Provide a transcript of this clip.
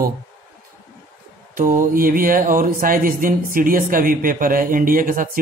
तो ये भी है। और शायद इस दिन CDS का भी पेपर है, NDA के साथ।